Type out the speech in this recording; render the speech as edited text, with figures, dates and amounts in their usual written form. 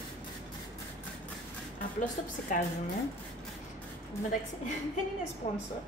Απλώς το ψεκάζουμε. Εντάξει, δεν είναι sponsor.